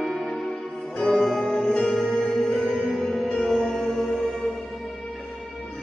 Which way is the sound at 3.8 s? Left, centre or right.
Centre.